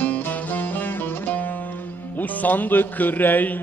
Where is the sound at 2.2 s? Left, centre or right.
Left.